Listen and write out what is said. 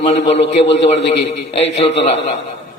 মানে বলো, কে বলতে পারে দেখি? এই শ্রোতারা।